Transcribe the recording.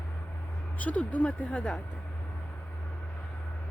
Що тут думати, гадати?